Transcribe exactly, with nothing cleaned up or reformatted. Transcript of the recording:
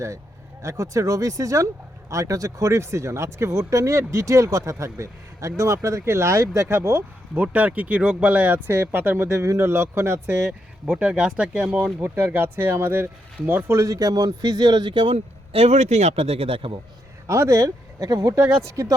যায়। এক হচ্ছে রবি সিজন আর একটা হচ্ছে খরিফ সিজন। আজকে ভুট্টা নিয়ে ডিটেল কথা থাকবে, একদম আপনাদেরকে লাইভ দেখাবো ভুট্টার কী কী রোগবালাই আছে, পাতার মধ্যে বিভিন্ন লক্ষণ আছে, ভুট্টার গাছটা কেমন, ভুট্টার গাছে আমাদের মরফোলজি কেমন, ফিজিওলজি কেমন, এভরিথিং আপনাদেরকে দেখাবো। আমাদের একটা ভুট্টা গাছ কিন্তু।